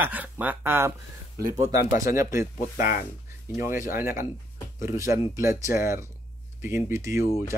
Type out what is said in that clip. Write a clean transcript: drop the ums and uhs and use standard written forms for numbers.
Maaf, belepotan bahasanya belepotan. Inyongnya soalnya kan barusan belajar bikin video.